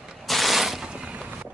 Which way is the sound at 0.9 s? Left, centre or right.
Right.